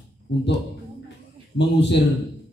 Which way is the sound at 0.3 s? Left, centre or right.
Left.